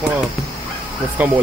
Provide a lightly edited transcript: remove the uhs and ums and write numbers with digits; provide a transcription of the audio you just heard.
Não ficar molhado.